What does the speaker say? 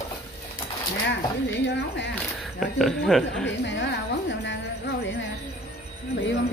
Nè, cái điện vô nấu nè. Rồi chưa có quấn ổ điện này nữa là quấn rồi nè, có ổ điện nè. Nó bị.